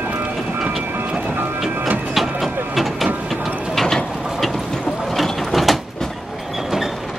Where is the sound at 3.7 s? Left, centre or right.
Centre.